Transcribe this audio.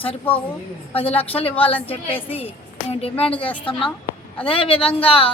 సరిపోవు, 10 లక్షలు ఇవ్వాలని చెప్పేసి మేము డిమాండ్ చేస్తున్నాం. అదేవిధంగా.